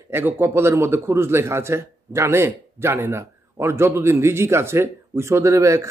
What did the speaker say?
এক কপালের মধ্যে খুরুজ লেখা আছে? জানে? জানে না। ওর যতদিন রিজিক আছে ওই সৌদি আরবে।